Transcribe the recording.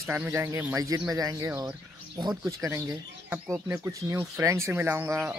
में जाएंगे, मस्जिद में जाएंगे और बहुत कुछ करेंगे। आपको अपने कुछ न्यू फ्रेंड से मिलाऊंगा।